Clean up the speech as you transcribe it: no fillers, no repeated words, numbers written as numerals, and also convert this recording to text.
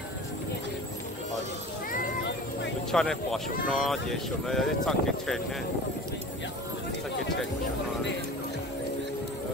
Cho nên bỏ số nó thì số nó chọn cái train này, chọn cái train của số nó.